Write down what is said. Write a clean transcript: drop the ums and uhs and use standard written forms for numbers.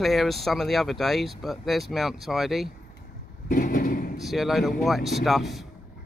Clear as some of the other days, but there's Mount Teide. See a load of white stuff.